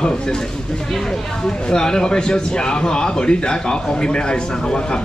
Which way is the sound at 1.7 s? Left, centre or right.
Centre.